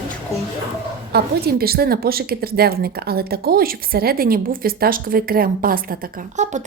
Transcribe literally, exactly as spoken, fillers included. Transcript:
А потім пішли на пошуки трдельника, але такого, щоб всередині був фісташковий крем, паста така. А.